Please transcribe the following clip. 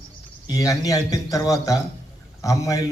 ఈ అన్నీ అయిపోయిన తర్వాత అమ్మాయిలు.